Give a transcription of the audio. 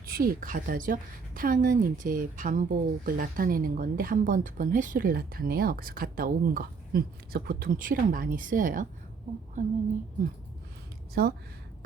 去 가다죠. 趟은 이제 반복을 나타내는 건데 한 번, 두 번 횟수를 나타내요. 그래서 갔다 온 거. 그래서 보통 去랑 많이 쓰여요. 화면이. 그래서.